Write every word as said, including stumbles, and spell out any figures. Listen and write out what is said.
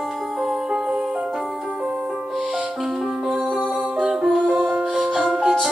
인형들과 함께.